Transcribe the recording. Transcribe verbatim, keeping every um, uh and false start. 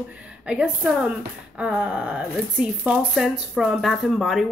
I guess some, uh, let's see, fall scents from Bath and Body